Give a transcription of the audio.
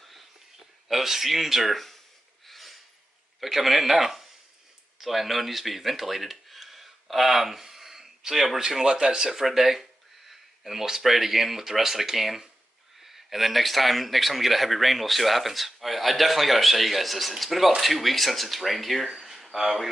Those fumes are, they're coming in now. So I know it needs to be ventilated. So yeah, we're just gonna let that sit for a day, and then we'll spray it again with the rest of the can. And then next time we get a heavy rain, we'll see what happens. All right, I definitely gotta show you guys this. It's been about 2 weeks since it's rained here. We're